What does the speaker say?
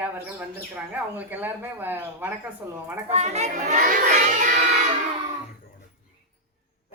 அவர்கள் வந்திருக்கிறாங்க. அவங்களுக்கு எல்லாருமே வணக்கம் சொல்லுவோம். வணக்கம் சொல்லுவோம்.